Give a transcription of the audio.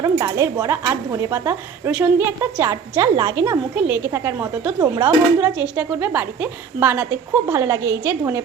ডালের বড়া আর ধনেপাতা রসুন দিয়ে একটা চাট, যা লাগে না মুখে লেগে থাকার মতো। তো তোমরাও বন্ধুরা চেষ্টা করবে বাড়িতে বানাতে, খুব ভালো লাগে। এই যে ধনে।